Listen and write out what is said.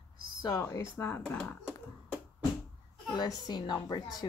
So it's not that. Let's see number 2.